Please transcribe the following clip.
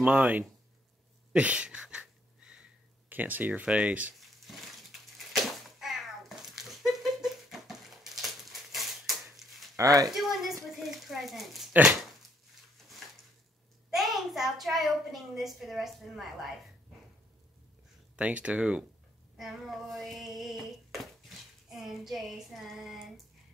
Mine. Can't see your face. Ow. All right. I'm doing this with his present. Thanks. I'll try opening this for the rest of my life. Thanks to who? Emily and Jason.